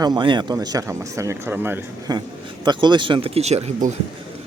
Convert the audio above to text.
Ні, то не черга майстерні карамелі. Та колись ще не такі черги були.